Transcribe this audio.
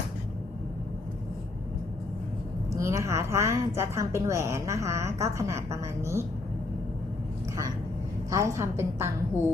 นี่นะคะ ถ้าจะทำเป็นแหวนนะคะ ก็ขนาดประมาณนี้ ค่ะ ถ้าจะทำเป็นต่างหู